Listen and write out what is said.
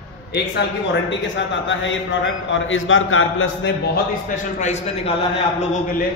एक साल की वारंटी के साथ आता है ये प्रोडक्ट और इस बार कार प्लस ने बहुत ही स्पेशल प्राइस पे निकाला है आप लोगों के लिए।